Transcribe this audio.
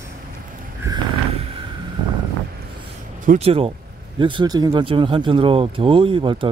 둘째로 역설적인 관점은 한편으로 교의 발달.